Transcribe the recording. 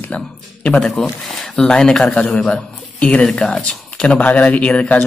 দিলাম। এবার দেখো লাইনে কার কাজ হবে? এবার এর কাজ। কেন ভাগের আগে এর কাজ?